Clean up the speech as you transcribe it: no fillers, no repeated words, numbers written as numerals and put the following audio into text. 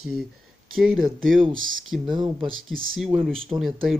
Que queira Deus que não, mas que se o Yellowstone está.